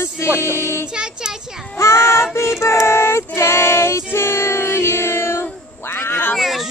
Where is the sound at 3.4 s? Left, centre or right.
Left.